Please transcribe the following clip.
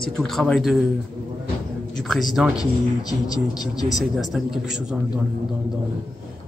C'est tout le travail du président qui essaye d'installer quelque chose dans le,